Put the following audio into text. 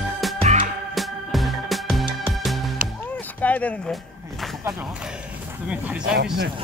까야 되는데. 못 가죠. 다리 짧으시죠.